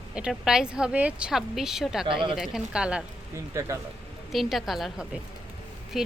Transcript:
এটার প্রাইস হবে 2600 টাকা। এই যে দেখেন কালার, তিনটা কালার, তিনটা কালার হবে।